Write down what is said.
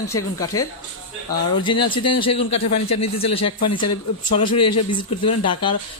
সেগুন কাঠের। আর অরিজিনাল চিটাগাং সেগুন কাঠের ফার্নিচার নিতে চাইলে শেখ ফার্নিচারে সরাসরি এসে ভিজিট করতে পারেন। ঢাকার।